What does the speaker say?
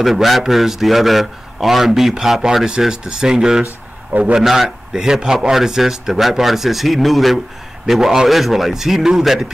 Other rappers, the other R&B pop artists, the singers or whatnot, the hip hop artists, the rap artists, he knew they were all Israelites. He knew that the